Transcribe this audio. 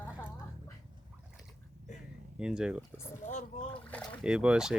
Enjoy করতেছে এই বয়সে।